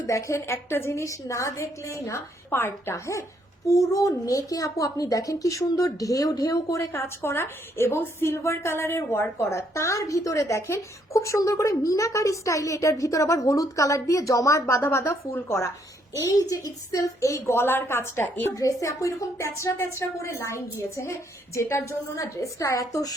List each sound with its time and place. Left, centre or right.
0.1 s a woman's voice: left
6.9 s a woman's voice: left
18.5 s a woman's voice: left